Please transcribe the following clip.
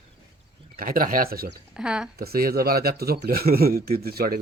काय तर आहे असा शॉट. तसं हे जर मला त्यात झोपलं ते शॉट.